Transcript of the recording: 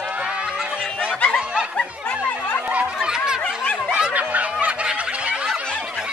No pierdas el tiro, porque si lo pierdes, pierdes el.